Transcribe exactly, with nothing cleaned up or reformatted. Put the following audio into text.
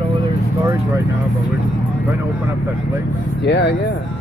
Over there in storage right now, but we're trying to open up that place. Yeah, yeah.